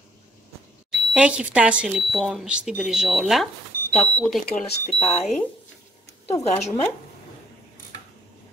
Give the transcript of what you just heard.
Έχει φτάσει λοιπόν στην μπριζόλα, το ακούτε κιόλας χτυπάει, το βγάζουμε.